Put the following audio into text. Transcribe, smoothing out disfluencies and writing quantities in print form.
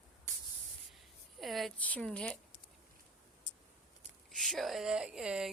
Evet, şimdi şöyle.